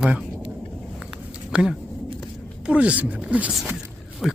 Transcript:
봐요. 그냥 부러졌습니다. 부러졌습니다.